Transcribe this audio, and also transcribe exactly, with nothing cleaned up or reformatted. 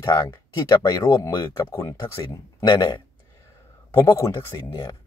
ทางที่จะไปร่วมมือกับคุณทักษิณแน่ๆผมว่าคุณทักษิณเนี่ย